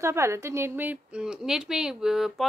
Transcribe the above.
तपाईँहरूलाई त नेटमै।